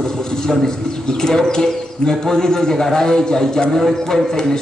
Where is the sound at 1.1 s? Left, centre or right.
Centre.